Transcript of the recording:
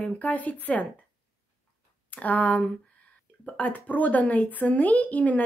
Коэффициент от проданной цены именно.